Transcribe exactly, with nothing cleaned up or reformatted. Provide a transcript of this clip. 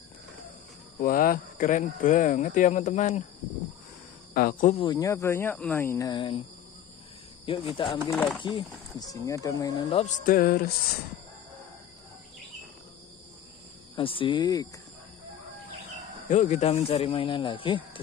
Wah, keren banget ya teman-teman. Aku punya banyak mainan. Yuk kita ambil lagi. Di sini ada mainan lobsters. Asik. Yuk kita mencari mainan lagi.